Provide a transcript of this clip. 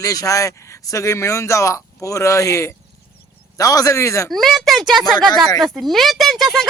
निलेश आहे, सगळी मिळून जावा पोरं हे जावा सगळीजण. मी त्यांच्या संग मला काय करायचं? जात नसते, मी त्यांच्या संग.